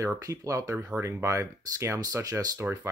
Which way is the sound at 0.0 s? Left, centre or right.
Right.